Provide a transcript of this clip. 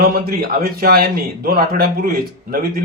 गृहमंत्री अमित शहा यांनी 2 आठवड्यांपूर्वीच नवी दिल्ली.